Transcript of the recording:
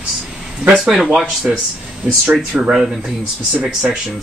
The best way to watch this is straight through rather than picking specific sections.